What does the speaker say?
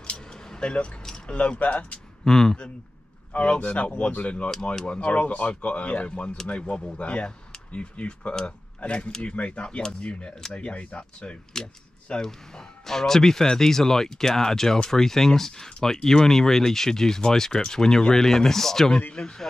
They look a load better than our old they're not Snap-on ones. wobbling like my ones. I've got Irwin ones and they wobble there. Yeah. You've made that one unit as they've made that two. Yes. So, to be fair, these are like get out of jail free things. Yes. Like you only really should use vice grips when you're really in this jump. Really loose.